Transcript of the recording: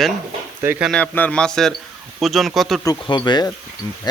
তো এখানে আপনার মাছের ওজন কতটুক হবে?